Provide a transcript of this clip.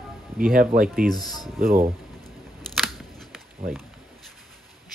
You have like these little like